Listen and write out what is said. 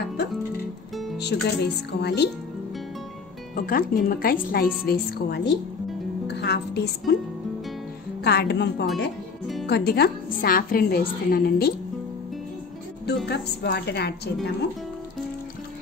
Cup sugar వేసుకోవాలి. ఒక నిమ్మకాయ స్లైస్ వేసుకోవాలి. ఒక half tea spoon cardamom powder, కొద్దిగా సాఫ్రన్ వేస్తున్నానండి. 2 cups water add చేద్దాము.